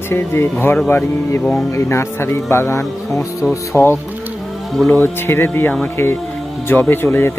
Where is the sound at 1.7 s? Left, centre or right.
Left.